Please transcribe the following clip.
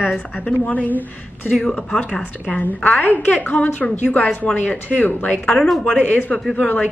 Guys, I've been wanting to do a podcast again. I get comments from you guys wanting it too. Like, I don't know what it is, but people are like,